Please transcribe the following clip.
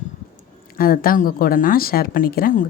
அதை தான் உங்கள் கூட நான் ஷேர் பண்ணிக்கிறேன். உங்கள்.